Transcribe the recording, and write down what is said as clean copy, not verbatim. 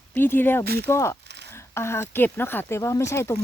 ปีที่แล้วบีก็เก็บเนาะค่ะ แต่ว่าไม่ใช่ตรง